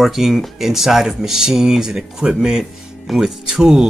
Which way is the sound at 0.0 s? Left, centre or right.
Centre.